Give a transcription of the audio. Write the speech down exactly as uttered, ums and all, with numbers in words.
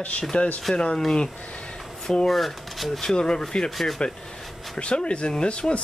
It does fit on the four, or the two little rubber feet up here, but for some reason this one's